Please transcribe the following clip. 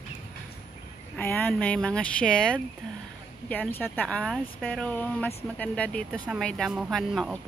Ayan, may mga shed diyan sa taas. Pero mas maganda dito sa may damuhan maupo.